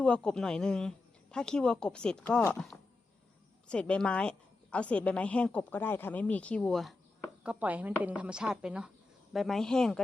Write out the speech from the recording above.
วัวกบหน่อยนึง ถ้าขี้วัวกบเสร็จก็ เศษใบไม้ เอาเศษใบไม้แห้งกบก็ได้ค่ะ ไม่มีขี้วัว ก็ปล่อยให้มันเป็นธรรมชาติไปเนาะ ใบไม้แห้งก็